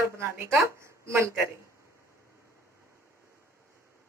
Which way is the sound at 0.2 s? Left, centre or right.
Right.